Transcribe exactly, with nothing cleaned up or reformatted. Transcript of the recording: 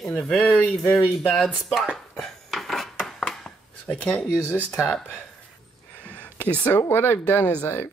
In a very, very bad spot. So I can't use this tap. Okay, so what I've done is I've